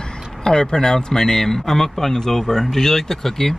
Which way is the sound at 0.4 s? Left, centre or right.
Left.